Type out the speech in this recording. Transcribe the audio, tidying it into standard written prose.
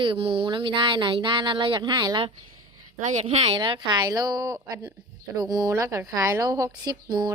ซื้อหมูนำอีนายนะ อีนายนั่นลาวอยากฮ้าย ลาวอยากฮ้าย ลาวขายโล อันกระดูกหมู ลาวก็ขายโล 60 หมู